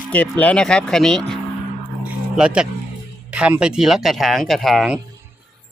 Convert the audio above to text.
เก็บแล้วนะครับคันนี้ เราจะ ทำไปทีละกระถางกระถาง